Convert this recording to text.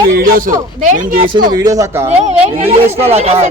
Videos మేము చేసేది videos అక్క. ఎందుకు చేసుకోవాలి అక్క?